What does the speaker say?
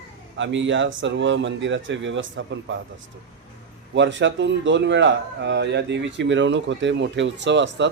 आम्ही या सर्व मंदिराचे व्यवस्थापन पाहत असतो. वर्षातून दोन वेळा या देवीची मिरवणूक होते, मोठे उत्सव असतात.